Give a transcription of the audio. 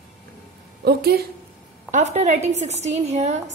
Okay, after writing 16 here,